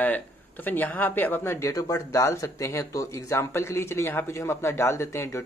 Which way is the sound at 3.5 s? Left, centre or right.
Left.